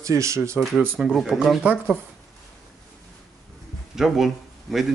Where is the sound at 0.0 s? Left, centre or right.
Right.